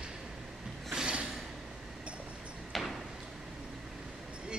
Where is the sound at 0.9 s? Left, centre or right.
Right.